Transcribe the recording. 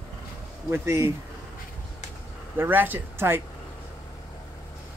With the ratchet type.